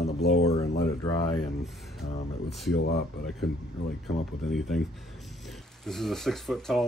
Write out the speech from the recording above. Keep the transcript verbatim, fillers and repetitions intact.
The blower and let it dry, and um, it would seal up, but I couldn't really come up with anything. This is a six foot tall.